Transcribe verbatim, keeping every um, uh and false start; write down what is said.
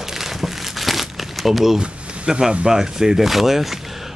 We'll move the pop box, save that for last.